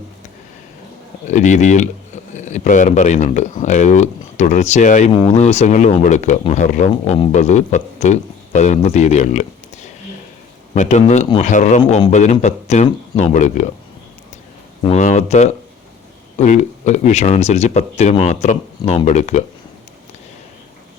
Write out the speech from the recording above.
രീതിയിൽ ഇപ്രകാരം പറയുന്നുണ്ട്. അതായത് തുടർച്ചയായി 3 ദിവസങ്ങളിൽ നോമ്പെടുക്കുക, മുഹറം 9, 10, 11 തീയതികളിൽ. മറ്റൊന്ന് മുഹറം 9-നും 10-നും നോമ്പെടുക്കുക. മൂന്നാമത്തെ ഒരു വീക്ഷണമനുസരിച്ച് 10-ന് മാത്രം നോമ്പെടുക്കുക.